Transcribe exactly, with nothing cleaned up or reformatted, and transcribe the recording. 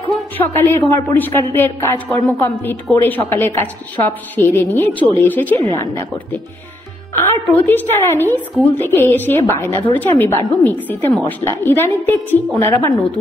সকালে ঘর পরিষ্কারের কাজকর্ম কমপ্লিট করে সকালের কাজ সব সেরে নিয়ে চলে এসেছে রান্না করতে। আর প্রতিষ্ঠা রানী স্কুল থেকে এসে বায়না ধরেছে আমি বাটবো মিক্সিতে মশলা। ইদানিং দেখছি ওনার আবার নতুন।